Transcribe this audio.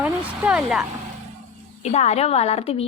അവന് ഇഷ്ടമല്ല. ഇതാരോ വളർത്തി.